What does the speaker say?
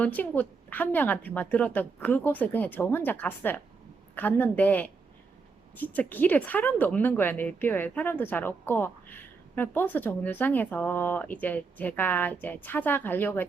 친구 한 명한테만 들었던 그곳을 그냥 저 혼자 갔어요. 갔는데 진짜 길에 사람도 없는 거야, 네이피어에. 사람도 잘 없고. 버스 정류장에서 이제 제가 이제 찾아가려고.